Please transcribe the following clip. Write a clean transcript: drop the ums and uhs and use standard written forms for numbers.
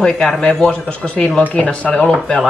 Lohikäärmeen vuosi, koska silloin Kiinassa oli olympialaiset.